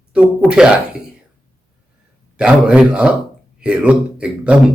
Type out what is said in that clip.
तो कुठे आहे? त्यावेळेला हेरोद एकदम.